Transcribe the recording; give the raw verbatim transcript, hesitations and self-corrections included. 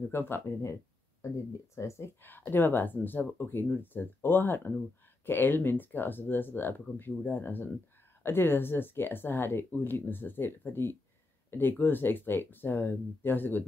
Jo kom frem med den her og nitten niogtres, ikke? Og det var bare sådan, så okay, nu er det taget overhånd, og nu kan alle mennesker og så videre og så videre på computeren og sådan. Og det der så sker, så har det udlignet sig selv, fordi det er gået så ekstremt, så øhm, det er også gået.